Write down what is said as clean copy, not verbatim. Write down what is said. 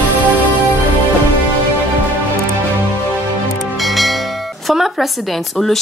Former President